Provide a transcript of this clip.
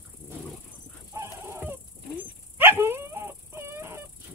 (no speech)